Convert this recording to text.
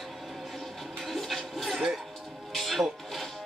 Okay. Oh.